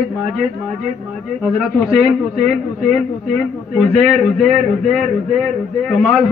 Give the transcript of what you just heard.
Hazrat Hussain, Uzair, Kamal.